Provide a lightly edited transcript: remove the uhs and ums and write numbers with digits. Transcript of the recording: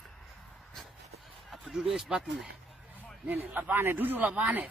Atu dudu es batu ne'e. Ne'e, ne'e, la bá ne'e, dudu la bá ne'e.